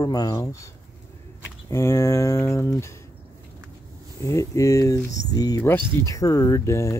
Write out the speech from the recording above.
Miles, and it is the rusty turd that